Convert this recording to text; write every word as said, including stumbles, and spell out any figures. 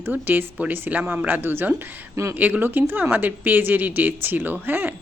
Dress পরেছিলাম আমরা দুজন। এগুলো কিন্তু আমাদের পেজেরই ড্রেস ছিল, হ্যাঁ।